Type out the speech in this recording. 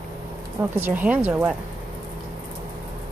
Oh, because your hands are wet.